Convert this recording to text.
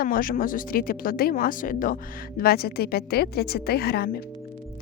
Можемо зустріти плоди масою до 25-30 грамів.